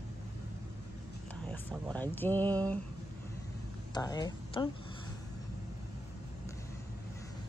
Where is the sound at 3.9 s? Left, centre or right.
Centre.